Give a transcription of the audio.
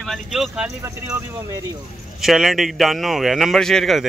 वाली जो खाली बकरी होगी, वो मेरी होगी। चलें, ठीक, डन हो गया। नंबर शेयर कर दें।